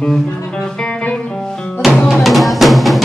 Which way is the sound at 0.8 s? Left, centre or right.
Centre.